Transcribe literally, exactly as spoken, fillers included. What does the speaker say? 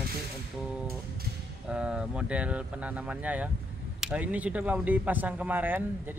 Nanti untuk uh, model penanamannya ya. Uh, ini sudah Pak Budi pasang kemarin. Jadi